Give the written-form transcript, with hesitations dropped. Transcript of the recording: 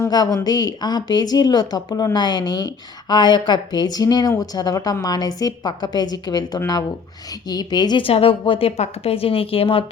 ఉంది, ఆ పేజీల్లో తప్పులున్నాయని ఆ యొక్క పేజీనే నువ్వు చదవటం మానేసి పక్క పేజీకి వెళ్తున్నావు. ఈ పేజీ చదవకపోతే పక్క పేజీ నీకేమవుతుంది?